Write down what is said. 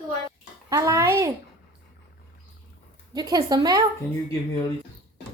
อะไร You can smell. Can you give me a little?